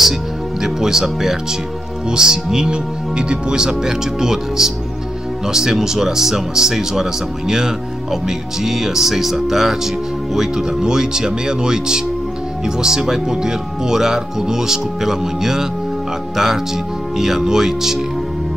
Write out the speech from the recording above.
Depois aperte o sininho e depois aperte todas. Nós temos oração às 6 horas da manhã, ao meio-dia, às 6 da tarde, 8 da noite e à meia-noite. E você vai poder orar conosco pela manhã, à tarde e à noite.